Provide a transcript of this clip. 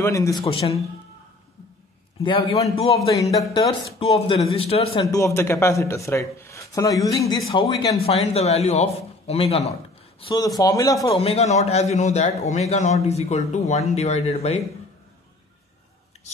Given in this question, they have given two of the inductors, two of the resistors and two of the capacitors, right? So now using this, how we can find the value of omega naught? So the formula for omega naught, as you know that omega naught is equal to 1 divided by